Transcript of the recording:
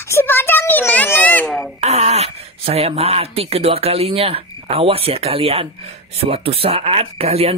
Si pocong gimana? Ah, saya mati kedua kalinya. Awas ya kalian, suatu saat kalian.